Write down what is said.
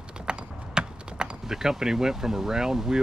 The company went from a round wheel